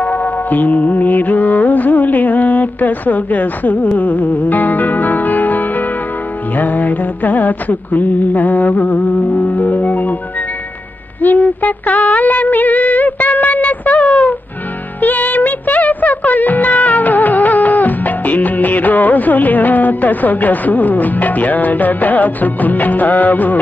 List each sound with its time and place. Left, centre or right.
0.0 s music: left
11.1 s music: left